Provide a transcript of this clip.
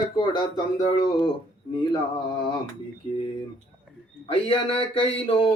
ಕೊಡ ತಂದಳು ನೀಲಾಂಬಿಕೆ. ಅಯ್ಯನ ಕೈ.